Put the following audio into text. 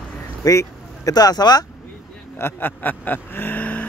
Oui. Et toi, ça va?